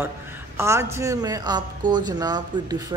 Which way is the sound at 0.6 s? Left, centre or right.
Centre.